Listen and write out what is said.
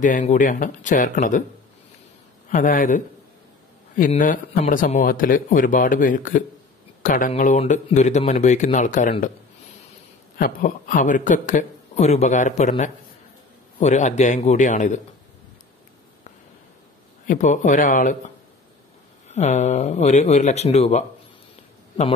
അധ്യായം കൂടിയാണ് ചേർക്കുന്നത്. അതായത് ഇന്ന് നമ്മുടെ സമൂഹത്തിൽ ഒരുപാട് പേർക്ക് കടങ്ങൾ കൊണ്ട് ദുരിതം അനുഭവിക്കുന്ന ആൾക്കാരുണ്ട്. അപ്പോൾ അവർക്കൊക്കെ ഒരു ഉപകാരപ്പെടുന്ന ഒരു അധ്യായം കൂടിയാണിത്. ഇപ്പോൾ ഒരാൾ ഒരു ലക്ഷം രൂപ നമ്മൾ